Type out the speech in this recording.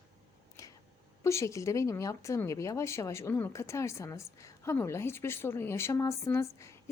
Bu şekilde benim yaptığım gibi yavaş yavaş ununu katarsanız hamurla hiçbir sorun yaşamazsınız.